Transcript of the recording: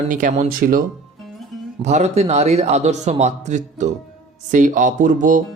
কেমন ছিল? ভারতে নারীর আদর্শ মাতৃত্ব, সেই অপূর্ব।